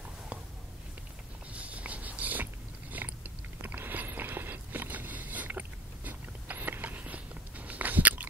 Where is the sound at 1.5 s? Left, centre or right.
Right.